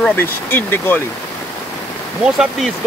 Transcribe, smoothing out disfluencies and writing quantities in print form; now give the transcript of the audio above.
Rubbish in the gully. Most of these